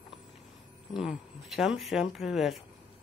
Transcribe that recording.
Всем-всем привет.